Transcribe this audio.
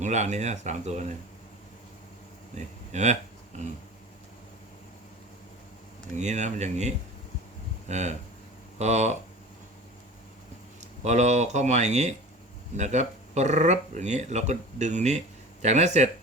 ข้างล่างนี้นะสามตัวเนี่ย นี่เห็นไหม อย่างนี้นะมันอย่างนี้ เออ พอเราเข้ามาอย่างนี้ นะครับปึ๊บอย่างนี้เราก็ดึงนี้ จากนั้นเสร็จ